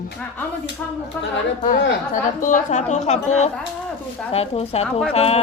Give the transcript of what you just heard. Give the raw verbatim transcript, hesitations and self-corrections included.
มาเอามาที่ข้างลูกข้างหลาน สาธุ สาธุค่ะปู่ สาธุ สาธุ สาธุค่ะ